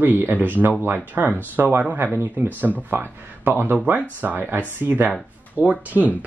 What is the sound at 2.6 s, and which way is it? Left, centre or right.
Speech, right.